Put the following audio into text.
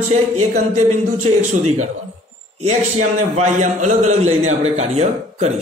છે, એક અંત્ય બિંદુ છે, એક શોધી કાઢવાનું. એક્સ યામ ને વાય યામ અલગ અલગ લઈને આપણે કાર્ય કરીશું.